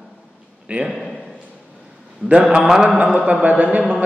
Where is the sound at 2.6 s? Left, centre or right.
Centre.